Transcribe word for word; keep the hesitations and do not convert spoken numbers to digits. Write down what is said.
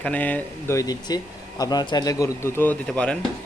এখানে দই দিচ্ছি, আপনারা চাইলে গরুর দুধও দিতে পারেন।